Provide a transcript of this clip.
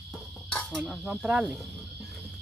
Então nós vamos para ali.